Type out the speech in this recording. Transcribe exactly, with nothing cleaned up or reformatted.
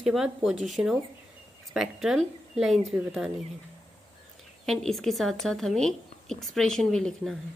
उसके बाद position of spectral lines भी बतानी है एंड इसके साथ साथ हमें एक्सप्रेशन भी लिखना है।